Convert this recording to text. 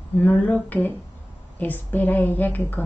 No lo que espera ella que.